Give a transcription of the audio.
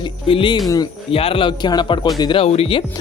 ಇಲ್ಲಿ ಯಾರೆಲ್ಲ ಅಕ್ಕಿ ಹಣ ಪಡ್ಕೊಳ್ತಿದ್ರೆ ಅವರಿಗೆ.